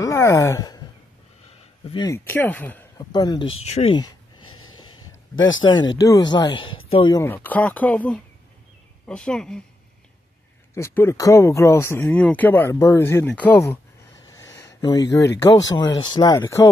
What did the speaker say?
Alive. If you ain't careful up under this tree, best thing to do is like throw you on a car cover or something. Just put a cover across it and you don't care about the birds hitting the cover. And when you get ready to go somewhere, just slide the cover.